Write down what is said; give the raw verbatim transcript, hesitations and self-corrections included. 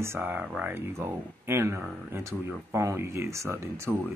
Inside, right? You go in her into your phone, you get sucked into it.